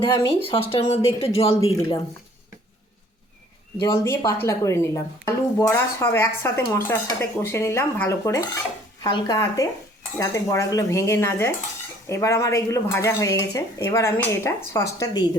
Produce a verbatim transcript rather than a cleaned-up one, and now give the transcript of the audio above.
আমি সসটার মধ্যে একটু জল দিয়ে দিলাম, জল দিয়ে পাতলা করে নিলাম। আলু বড়া সব একসাথে মশলার সাথে কষে নিলাম ভালো করে, হালকা হাতে, যাতে বড়াগুলো ভেঙে না যায়। এবার আমার এগুলো ভাজা হয়ে গেছে, এবার আমি এটা সসটা দিয়ে দেবো।